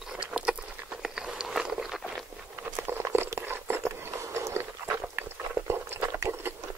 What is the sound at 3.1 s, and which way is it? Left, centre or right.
Biting, right.